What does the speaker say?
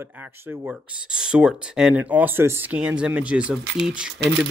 It actually works. Sort. And it also scans images of each individual.